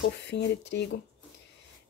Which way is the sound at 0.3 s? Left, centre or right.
Left.